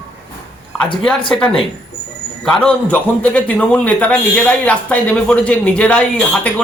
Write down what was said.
আজকে আর সেটা নেই, কারণ যখন থেকে তৃণমূল নেতারা নিজেরাই রাস্তায় নেমে পড়েছে, নিজেরাই হাতে করে।